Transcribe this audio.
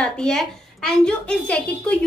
जाती है। एंड जो इस जैकेट को